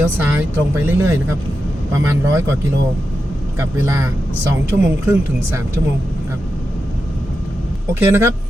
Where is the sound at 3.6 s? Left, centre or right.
Centre.